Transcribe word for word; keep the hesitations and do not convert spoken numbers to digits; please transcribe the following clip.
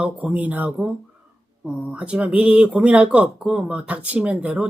고민하고 어, 하지만 미리 고민할 거 없고 뭐 닥치면 대로.